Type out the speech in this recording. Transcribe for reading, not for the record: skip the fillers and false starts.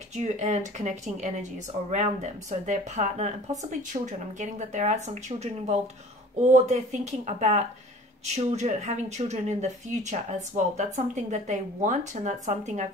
You and connecting energies around them. So their partner and possibly children. I'm getting that there are some children involved, or they're thinking about children, having children in the future as well. That's something that they want, and that's something I